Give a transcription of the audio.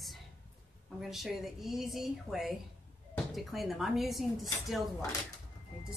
I'm going to show you the easy way to clean them. I'm using distilled water. Okay,